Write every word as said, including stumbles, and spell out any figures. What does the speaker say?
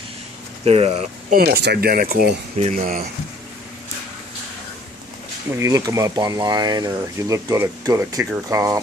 They're uh, almost identical in uh, when you look them up online or you look go to go to Kicker Comp.